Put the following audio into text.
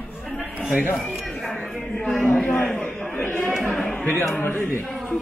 छैन, फेरि आउनुपर्छ है।